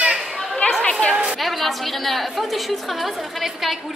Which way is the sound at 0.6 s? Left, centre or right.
Left.